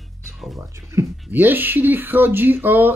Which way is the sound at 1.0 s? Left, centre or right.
Right.